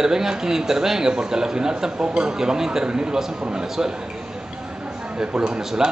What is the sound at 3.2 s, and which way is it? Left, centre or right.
Speech, centre.